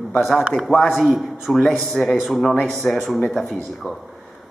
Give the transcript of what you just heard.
Basate quasi sull'essere, sul non essere, sul metafisico.